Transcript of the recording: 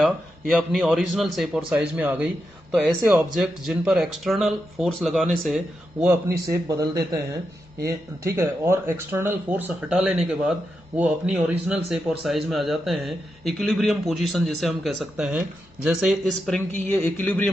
ये अपनी original shape और साइज में आ गई। तो ऐसे ऑब्जेक्ट जिन पर एक्सटर्नल फोर्स लगाने से वो अपनी शेप बदल देते हैं, ये ठीक है, और एक्सटर्नल फोर्स हटा लेने के बाद वो अपनी ओरिजिनल शेप और साइज में आ जाते हैं, इक्विलिब्रियम पोजीशन जिसे हम कह सकते हैं। जैसे इस स्प्रिंग की ये इक्विलिब्रियम।